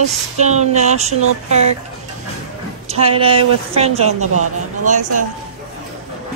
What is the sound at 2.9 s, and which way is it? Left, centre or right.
A woman's voice, centre.